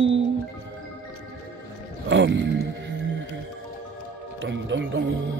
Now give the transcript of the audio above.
Dum dum dum.